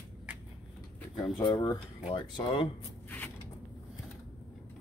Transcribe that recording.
It comes over like so.